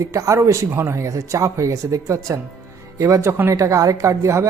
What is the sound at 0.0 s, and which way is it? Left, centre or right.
Speech, right.